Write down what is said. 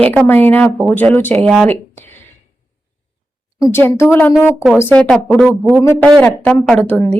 ప్రత్యేకమైన పూజలు చేయాలి. జంతువులను కోసేటప్పుడు భూమిపై రక్తం పడుతుంది.